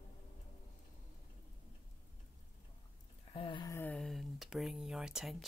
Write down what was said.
And bring your attention.